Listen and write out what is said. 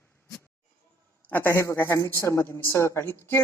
आता हे बघा, ह्या मिक्सरमध्ये मी सगळं काढ इतके.